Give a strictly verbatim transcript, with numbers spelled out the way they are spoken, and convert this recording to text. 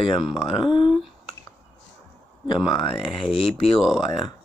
入埋啦，入埋起標個位啊。